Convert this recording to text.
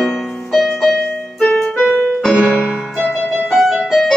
(no speech)